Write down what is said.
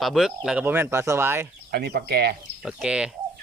ปลาบึกแล้วก็บ่แม่นปลาสวาย อันนี้ปลาแก ปลาแก.